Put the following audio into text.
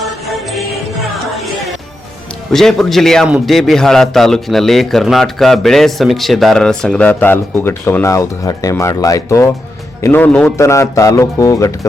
ವಿಜಯಪುರ ಜಿಲ್ಲೆಯ ಮುದ್ದೇಬಿಹಾಳ ತಾಲೂಕಿನಲ್ಲಿ ಕರ್ನಾಟಕ ಬೆಳೆ ಸಮೀಕ್ಷೆದಾರರ ಸಂಘದ ತಾಲೂಕು ಘಟಕವನ್ನು ಉದ್ಘಾಟನೆ ಮಾಡಲಾಯಿತು. ಇನ್ನು ನೂತನ ತಾಲೂಕು ಘಟಕದ.